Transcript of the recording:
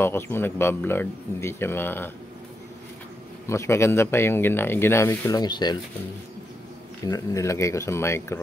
Focus mo nagbablurred, hindi siya mas maganda pa yung ginamit ko lang yung cellphone. Nilagay ko sa micro.